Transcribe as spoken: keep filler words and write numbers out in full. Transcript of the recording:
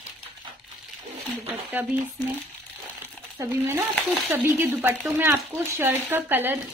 दुपट्टा भी इसमें सभी में ना आपको सभी के दुपट्टों में आपको शर्ट का कलर।